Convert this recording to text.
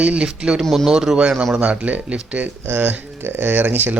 ഈ ലിഫ്റ്റിൽ ഒരു 300 രൂപയാണ് നമ്മുടെ നാട്ടിൽ ലിഫ്റ്റ് ഇറങ്ങി ചെല്ലുമ്പോൾ.